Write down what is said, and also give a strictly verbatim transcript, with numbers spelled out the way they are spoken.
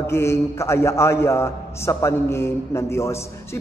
Maging kaaya-aya sa paningin ng Diyos. So,